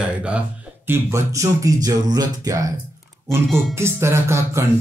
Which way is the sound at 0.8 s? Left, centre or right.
Right.